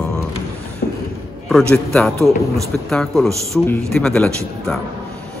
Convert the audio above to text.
Progettato uno spettacolo sul tema della città.